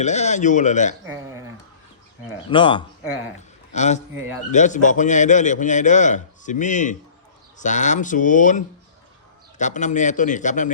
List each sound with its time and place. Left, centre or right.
0.0 s a man's voice: left
2.5 s a man's voice: centre
4.1 s a man's voice: centre
4.5 s a man's voice: left